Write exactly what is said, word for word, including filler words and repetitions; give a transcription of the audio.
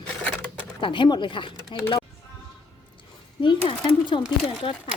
ตัดให้หมดเลยค่ะ ให้โล่ง นี่ค่ะท่านผู้ชมพี่เดือนก็ตัด